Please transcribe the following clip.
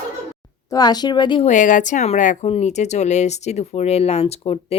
তো আশীর্বাদই হয়ে গেছে, আমরা এখন নিচে চলে এসেছি দুপুরে লাঞ্চ করতে।